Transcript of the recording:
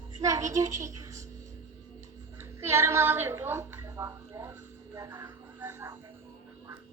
Şuna video çekiyoruz. Hıyarımı alıyorum.